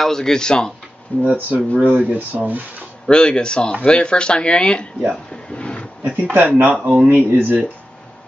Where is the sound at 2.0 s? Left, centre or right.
Right.